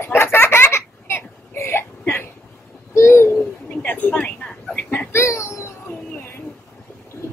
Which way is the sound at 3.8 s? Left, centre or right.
Left.